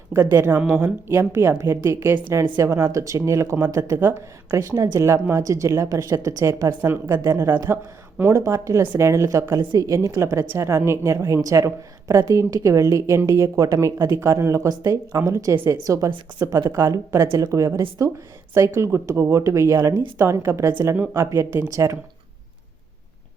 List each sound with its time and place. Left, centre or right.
0.3 s a woman's voice: right
1.0 s a woman's voice: right
6.7 s a woman's voice: right
15.5 s speech: right
15.8 s a woman's voice: right